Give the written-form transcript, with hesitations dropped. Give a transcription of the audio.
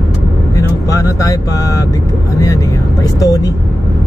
You know, paano tayo pa, ano yan eh, pa Stony.